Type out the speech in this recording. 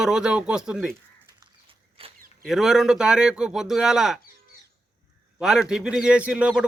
రోజు వస్తుంది. 22 తారీఖు పొద్దుగాల వాళ్ళు టిఫిన్ చేసి లోపల.